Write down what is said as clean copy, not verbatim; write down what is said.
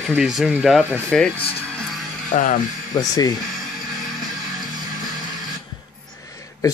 Can be zoomed up and fixed. Let's see. It's